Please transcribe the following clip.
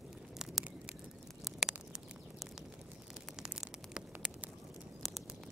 (no speech)